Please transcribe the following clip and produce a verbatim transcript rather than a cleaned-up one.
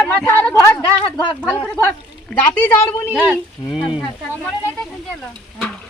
মাথা আর ঘষ, গা হাত ঘষ, ভালো করে ঘষ। জাতি ঝাড়বুনি। হুম।